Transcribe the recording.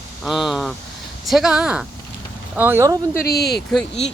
제가 여러분들이.